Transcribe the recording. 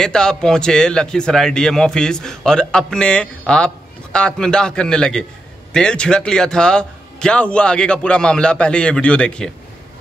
नेता पहुंचे Lakhisarai DM office और अपने आप आत्मदाह करने लगे, तेल छिड़क लिया था। क्या हुआ आगे का पूरा मामला, पहले ये वीडियो देखिए।